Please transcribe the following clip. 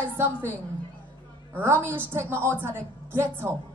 Something. Ramesh take me out of the ghetto.